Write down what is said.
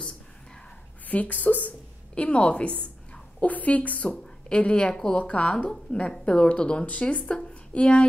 Fixos e móveis. O fixo, ele é colocado, né, pelo ortodontista e aí